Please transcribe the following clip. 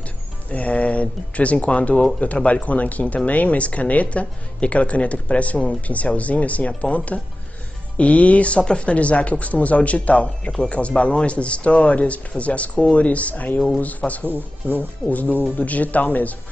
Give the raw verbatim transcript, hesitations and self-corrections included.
É, de vez em quando eu trabalho com o nanquim também, mas caneta, e aquela caneta que parece um pincelzinho assim a ponta. E só para finalizar que eu costumo usar o digital, para colocar os balões das histórias, para fazer as cores, aí eu uso, faço no uso do, do digital mesmo.